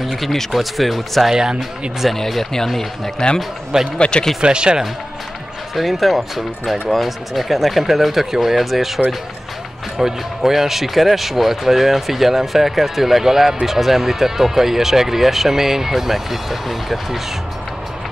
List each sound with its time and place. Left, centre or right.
0.0 s speech: centre
1.3 s speech: right
2.1 s speech: centre
3.2 s speech: left
3.7 s speech: right
5.8 s speech: centre